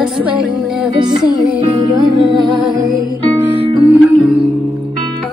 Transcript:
I swear you never seen it in your life.